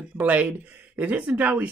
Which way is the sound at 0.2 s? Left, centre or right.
Centre.